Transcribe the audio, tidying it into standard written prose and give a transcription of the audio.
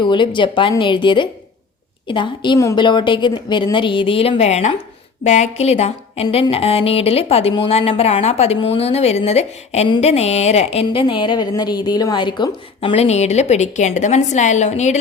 Tulip Japan എഴുതിയത് ഇതാ ഈ മുമ്പിലോട്ടേക്ക് വരുന്ന രീതിയിലും വേണം. ബാക്കിൽ ഇതാ എന്റെ നീഡിൽ 13-ാം നമ്പറാണ്. ആ 13 വരുന്നത് എന്റെ നേരെ വരുന്ന രീതിയിലുമായിരിക്കും നമ്മൾ നീഡിൽ പിടിക്കേണ്ടത്. മനസ്സിലായല്ലോ? നീഡിൽ.